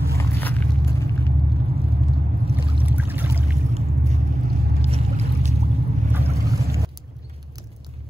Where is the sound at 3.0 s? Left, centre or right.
Centre.